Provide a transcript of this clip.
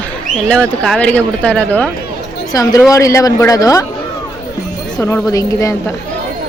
ಎಲ್ಲ ಇವತ್ತು ಕಾವೇರಿಗೆ ಬಿಡ್ತಾ ಇರೋದು. ಸೊ ನಮ್ಮ ಧ್ರುವ ಅವರು ಇಲ್ಲೇ ಬಂದ್ಬಿಡೋದು. ಸೊ ನೋಡ್ಬೋದು ಹೆಂಗಿದೆ ಅಂತ.